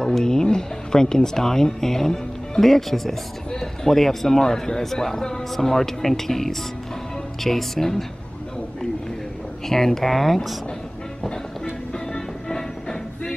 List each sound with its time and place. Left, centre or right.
0.1 s speech: centre
9.7 s speech: centre
11.9 s music: centre